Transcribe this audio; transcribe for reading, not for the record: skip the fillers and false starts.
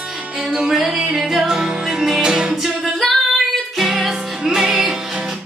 And I'm ready to go. Lead me into the light, kiss me.